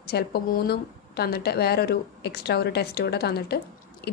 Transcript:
ചിലപ്പോൾ മൂന്നും തന്നിട്ട് വേറൊരു എക്സ്ട്രാ ഒരു ടെസ്റ്റ് കൂടെ തന്നിട്ട്.